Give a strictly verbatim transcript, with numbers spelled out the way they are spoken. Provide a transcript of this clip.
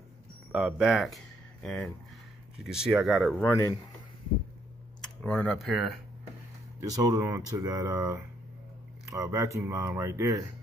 uh, back, and you can see I got it running, running up here. Just hold it on to that uh, uh, vacuum line right there.